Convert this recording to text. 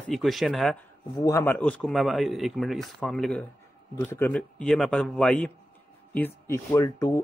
Equation है वो हमारे, उसको मैं एक मिनट इस फॉर्मूले दूसरे क्रम में, ये हमारे पास y is equal to।